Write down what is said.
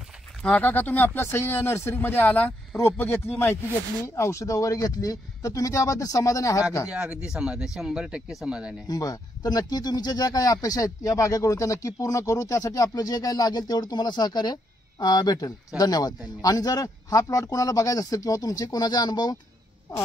हा काका, तुम्ही आपल्या सई नर्सरीमध्ये आला, रोपं घेतली, माहिती घेतली, औषधं वगैरे घेतली, तर तुम्ही त्याबद्दल समाधानी आहात का? अगदी अगदी समाधान, 100% समाधान आहे. बरं, तर नक्की तुमच्या ज्या काही अपेक्षा आहेत या बागेकडून त्या नक्की पूर्ण करू. त्यासाठी आपलं जे काही लागेल तेवढं तुम्हाला सहकार्य भेटेल. धन्यवाद. धन्यवाद. आणि जर हा प्लॉट कोणाला बघायचा असेल किंवा तुमचे कोणाचे अनुभव